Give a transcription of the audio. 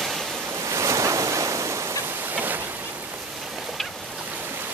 (no speech)